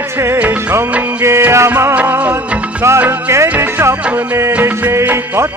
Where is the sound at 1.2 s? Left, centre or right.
Right.